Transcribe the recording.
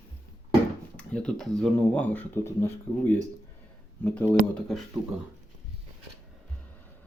Я тут звернув увагу, що тут на шківу є металева така штука.